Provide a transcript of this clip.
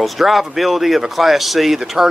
Drivability of a Class C, the turn.